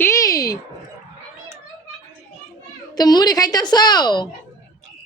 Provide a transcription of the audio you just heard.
কি তুমি মুড়ি খাইতেছ?